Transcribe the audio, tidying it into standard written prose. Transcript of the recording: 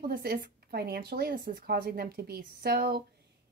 This is financially, this is causing them to be so